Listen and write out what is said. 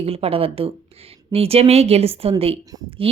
దిగులు పడవద్దు. నిజమే గెలుస్తుంది.